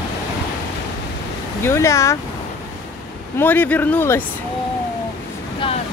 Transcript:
Юля, море вернулось. О, шикарно.